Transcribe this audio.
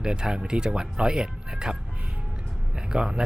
เดินทางไปที่จังหวัดร้อยเอ็ดนะครับ ก็น่า